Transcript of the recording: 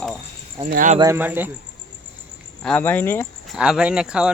અને આ ભાઈ માટે, આ ભાઈને ખાવાનું.